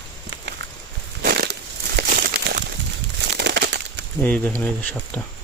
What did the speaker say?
এই দেখেন, এই যে সাপটা।